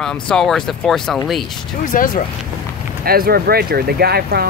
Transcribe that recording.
Star Wars The Force Unleashed. Who's Ezra? Ezra Bridger, the guy from